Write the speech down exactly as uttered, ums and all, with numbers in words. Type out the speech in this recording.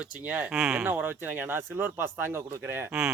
வச்சிங்க, என்ன உரம் வச்சுங்க? நான் சில்வர் பாஸ் தாங்க கொடுக்குறேன். ம்.